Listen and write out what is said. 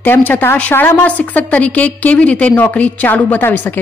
તેમ છતાં શાળામાં શિક્ષક તરીકે કેવી રીતે નોકરી ચાલુ બતાવી શકે?